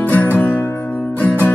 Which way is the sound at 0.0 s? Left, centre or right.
Left.